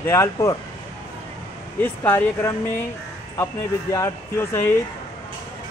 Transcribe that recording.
दयालपुर इस कार्यक्रम में अपने विद्यार्थियों सहित।